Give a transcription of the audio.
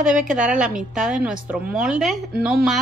Debe quedar a la mitad de nuestro molde, no más.